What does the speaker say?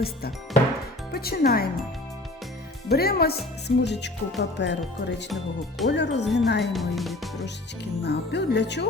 Ось так. Починаємо. Беремо смужечку паперу коричневого кольору, згинаємо її трошечки навпіл. Для чого?